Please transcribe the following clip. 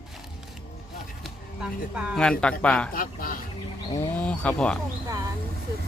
ตักปลา งานตักปลา ตักปลา โอ้ครับพ่อ โครงการสืบ